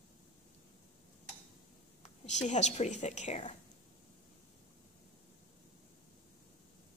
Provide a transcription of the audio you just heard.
She has pretty thick hair.